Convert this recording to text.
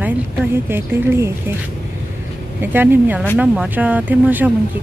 Lấy tôi hết chạy tứ lì chạy để cho nên nhỏ nó mở cho thêm mua cho mình chỉ.